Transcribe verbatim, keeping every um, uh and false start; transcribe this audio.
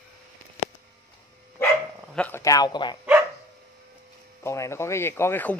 Rất là cao các bạn. Con này nó có cái có cái khung.